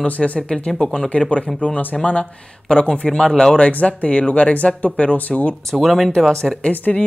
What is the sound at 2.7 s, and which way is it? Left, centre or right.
Speech, left.